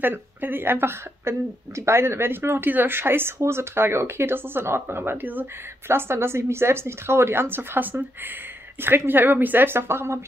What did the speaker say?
Wenn ich einfach, wenn die Beine, wenn ich nur noch diese scheiß Hose trage, okay, das ist in Ordnung, aber diese Pflaster, dass ich mich selbst nicht traue, die anzufassen. Ich reg mich ja über mich selbst auf, warum habe ich